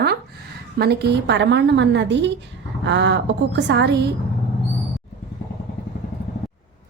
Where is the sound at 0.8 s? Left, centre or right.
Right.